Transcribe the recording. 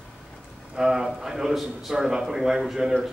I know there's some concern about putting language in there.